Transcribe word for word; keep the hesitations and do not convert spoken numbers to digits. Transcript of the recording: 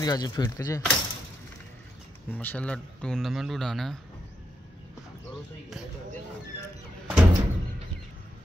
अज फिरते जे माशाअल्लाह टूर्नामेंट उड़ाना।